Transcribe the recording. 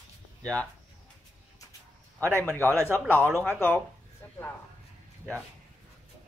Dạ. Ở đây mình gọi là xóm lò luôn hả cô? Xóm lò. Dạ.